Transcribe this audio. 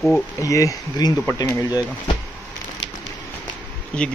को ये ग्रीन दुपट्टे में मिल जाएगा। ये।